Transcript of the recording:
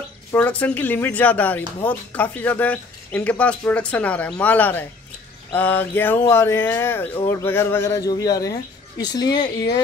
Production की limit ज़्यादा आ रही है, बहुत काफ़ी ज़्यादा इनके पास प्रोडक्शन आ रहा है, माल आ रहा है, गेहूँ आ रहे हैं और वगैरह वगैरह जो भी आ रहे हैं, इसलिए ये।